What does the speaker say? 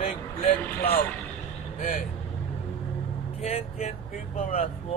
Big black cloud. Hey, 10 people are.